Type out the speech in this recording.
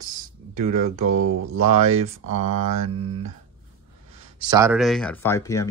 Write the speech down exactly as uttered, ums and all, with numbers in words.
It's due to go live on Saturday at five P M.